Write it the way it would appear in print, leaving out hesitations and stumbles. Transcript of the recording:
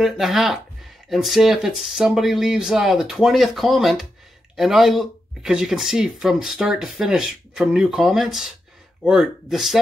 It in a hat and say if it's somebody leaves the 20th comment, and because you can see from start to finish from new comments, or the